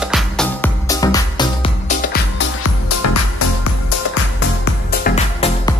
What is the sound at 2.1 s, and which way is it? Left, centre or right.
Music, left.